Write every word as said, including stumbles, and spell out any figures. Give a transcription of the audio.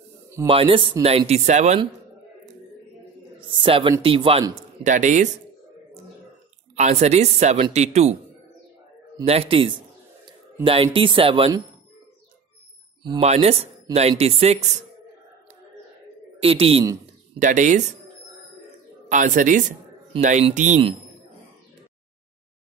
minus ninety-seven, seventy-one, that is answer is seventy-two. Next is ninety-seven minus ninety-six, eighteen, that is answer is nineteen.